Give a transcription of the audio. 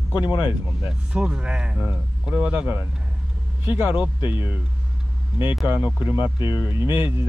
こにもないですもんね。そうですね。うん、これはだから、フィガロっていうメーカーの車っていうイメージ。